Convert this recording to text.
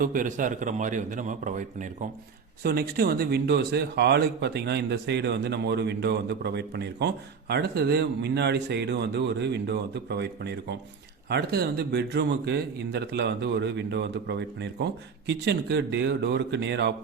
பெருசாக இருக்கிற மாதிரி வந்து நம்ம ப்ரொவைட் பண்ணியிருக்கோம். ஸோ நெக்ஸ்ட்டு வந்து விண்டோஸு ஹாலுக்கு பார்த்தீங்கன்னா இந்த சைடு வந்து நம்ம ஒரு விண்டோ வந்து ப்ரொவைட் பண்ணியிருக்கோம். அடுத்தது முன்னாடி சைடும் வந்து ஒரு விண்டோ வந்து ப்ரொவைட் பண்ணியிருக்கோம். அடுத்தது வந்து பெட்ரூமுக்கு இந்த இடத்துல வந்து ஒரு விண்டோ வந்து ப்ரொவைட் பண்ணியிருக்கோம். கிச்சனுக்கு டோருக்கு நேர்.